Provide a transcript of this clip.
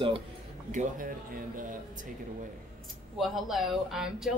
So go ahead and take it away. Well, hello, I'm